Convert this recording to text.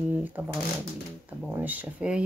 طبعا تبعون الشفايف.